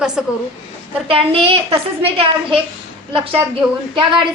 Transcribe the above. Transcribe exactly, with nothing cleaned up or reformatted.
कसं करू? तर त्यांनी तसंच मी त्या हे लक्षात घेऊन त्या गाडीचा.